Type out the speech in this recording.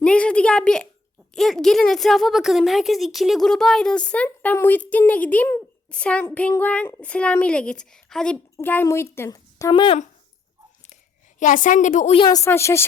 Neyse hadi gel bir gelin etrafa bakalım. Herkes ikili gruba ayrılsın. Ben Muhittin'le gideyim. Sen Penguen Selami'yle git. Hadi gel Muhittin. Tamam. Ya sen de bir uyansan şaşar.